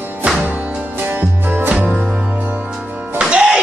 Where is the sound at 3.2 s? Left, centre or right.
Centre.